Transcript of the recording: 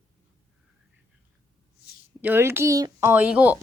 열기, 이거.